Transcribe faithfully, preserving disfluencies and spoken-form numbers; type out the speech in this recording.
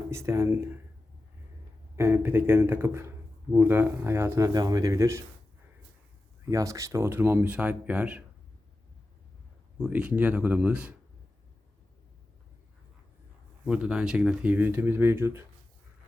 İsteyen e, peteklerini takıp burada hayatına devam edebilir. Yaz kışta oturma müsait bir yer. Bu ikinci yatak odamız. Burada da aynı şekilde T V ünitemiz mevcut.